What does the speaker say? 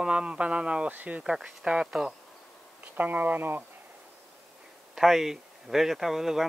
マンバナナを収穫した後、北側のタイ vegetable.